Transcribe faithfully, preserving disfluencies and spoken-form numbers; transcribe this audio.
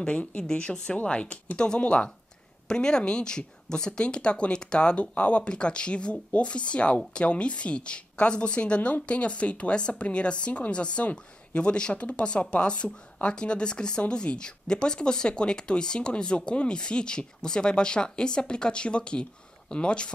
Também e deixa o seu like. Então vamos lá. Primeiramente, você tem que estar conectado ao aplicativo oficial, que é o Mi Fit. Caso você ainda não tenha feito essa primeira sincronização, eu vou deixar tudo passo a passo aqui na descrição do vídeo. Depois que você conectou e sincronizou com o Mi Fit, você vai baixar esse aplicativo aqui, Notify.